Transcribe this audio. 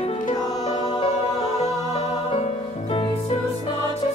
Christus.